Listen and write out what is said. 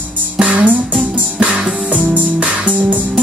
(no speech)